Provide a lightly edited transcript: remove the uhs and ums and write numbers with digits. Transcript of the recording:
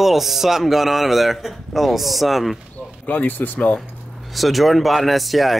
A little something going on over there. A little something. I've gotten used to the smell. So Jordan bought an STI.